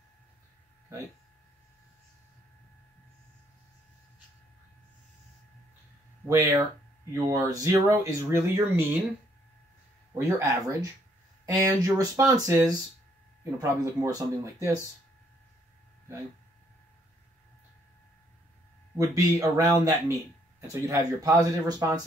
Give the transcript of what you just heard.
Okay. Where your 0 is really your mean, or your average, and your responses, probably look more something like this, okay, would be around that mean. And so you'd have your positive responses.